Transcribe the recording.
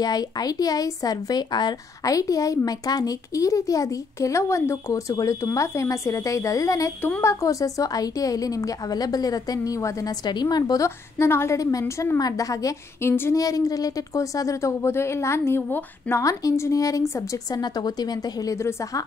ITI surveyor, ITI mechanic ಈ ರೀತಿಯಾದ ಕೆಲವೊಂದು ಕೋರ್ಸುಗಳು ತುಂಬ ಫೇಮಸ್ ಇರುತ್ತೆ. ಇದಲ್ಲದೆ ತುಂಬ ಕೋರ್ಸಸ್ಸು ITIಲಿ ನಿಮಗೆ ಅವೈಲೇಬಲ್ ಇರುತ್ತೆ, ನೀವು ಅದನ್ನು ಸ್ಟಡಿ ಮಾಡ್ಬೋದು. ನಾನು ಆಲ್ರೆಡಿ ಮೆನ್ಷನ್ ಮಾಡಿದ ಹಾಗೆ engineering related course ಆದರೂ ತೊಗೋಬೋದು, ಇಲ್ಲ ನೀವು ನಾನ್ ಇಂಜಿನಿಯರಿಂಗ್ ಸಬ್ಜೆಕ್ಟ್ಸನ್ನು ತೊಗೋತೀವಿ ಅಂತ ಹೇಳಿದರೂ ಸಹ.